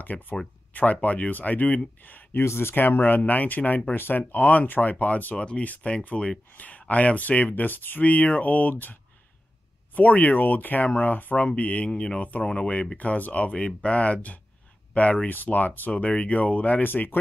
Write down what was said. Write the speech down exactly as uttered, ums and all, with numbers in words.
For tripod use. I do use this camera ninety-nine percent on tripod, so at least thankfully I have saved this three-year-old, four-year-old camera from being, you know, thrown away because of a bad battery slot. So there you go. That is a quick